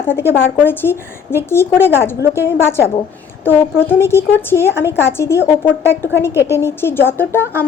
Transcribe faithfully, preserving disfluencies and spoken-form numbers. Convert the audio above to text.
থেকে বার করেছি যে কি করে গাছগুলোকে আমি বাঁচাবো। তো প্রথমে কি করছি, আমি কাঁচি দিয়ে ওপরটা একটুখানি কেটে নিচ্ছি। যতটা।